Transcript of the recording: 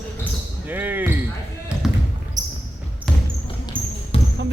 예이.